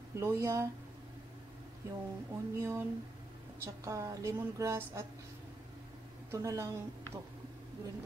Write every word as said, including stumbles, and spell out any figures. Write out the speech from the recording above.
Luya, yung onion, at saka lemongrass, at ito na lang to, green.